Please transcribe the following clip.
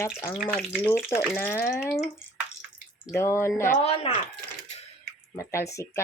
Ang magluto ng donut. Donut. Matalsikan.